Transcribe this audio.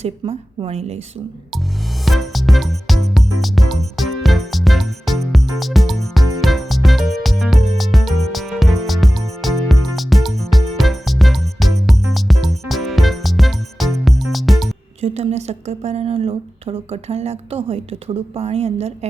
શેપમાં વણી લઈશું. જો તમને શક્કરપારાનો લોટ થોડો કઠણ લાગતો હોય તો થોડું પાણી અંદર.